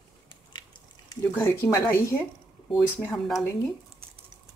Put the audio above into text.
जो घर की मलाई है वो इसमें हम डालेंगे।